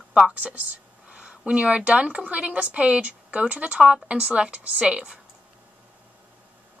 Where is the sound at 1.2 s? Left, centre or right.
Right.